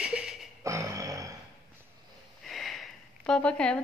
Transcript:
Papa, kan jeg